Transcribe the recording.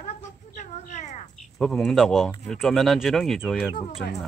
버프 먹는다고? 쪼매난 지렁이 줘야 먹잖아.